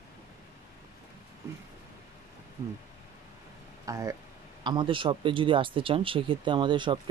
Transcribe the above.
আর আমাদের শপে যদি আসতে চান সেক্ষেত্রে আমাদের শপটি